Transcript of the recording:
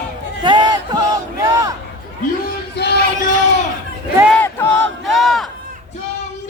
대통령! 윤석열! 대통령! 자, 우리.